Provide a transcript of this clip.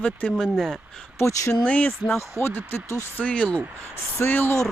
Мене, почни знаходити ту силу, силу.